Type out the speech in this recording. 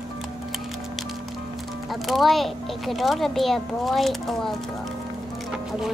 A boy, it could either be a boy or a girl. I want